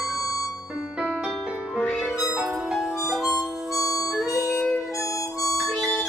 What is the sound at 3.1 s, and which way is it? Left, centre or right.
Harmonica, centre.